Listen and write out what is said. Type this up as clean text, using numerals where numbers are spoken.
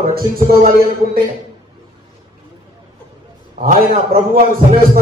రక్షించుకోవాలి అనుకుంటే ఆయన ప్రభువారు సెలవిస్తారు.